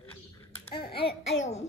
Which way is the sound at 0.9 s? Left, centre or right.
Left.